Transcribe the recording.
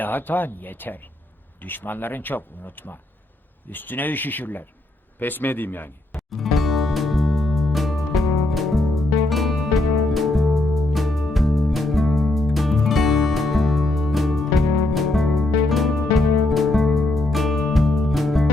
Hatan yeter. Düşmanların çok, unutma. Üstüne üşüşürler. Pes mi edeyim yani?